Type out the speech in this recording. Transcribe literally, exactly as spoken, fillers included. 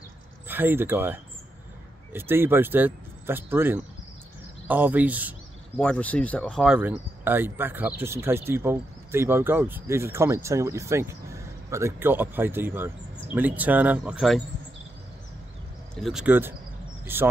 Pay the guy. If Deebo's dead, that's brilliant. Are these wide receivers that were hiring a backup just in case Deebo, Deebo goes? Leave a comment, tell me what you think. But they've got to pay Deebo. Malik Turner, okay. It looks good. He signed.